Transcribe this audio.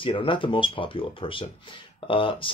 Not the most popular person.